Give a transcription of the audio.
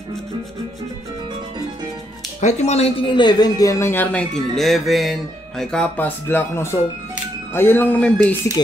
Kahit yung mga 1911, kaya nangyari 1911, Hi-Capa, Glock, no? So, ayun lang naman basic eh.